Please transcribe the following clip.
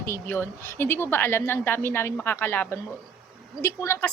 Tavion. Hindi mo ba alam na ang dami namin makakalaban mo? Hindi ko lang kasi.